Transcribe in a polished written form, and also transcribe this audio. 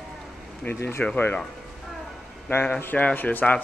你已经学会了，那现在要学刹。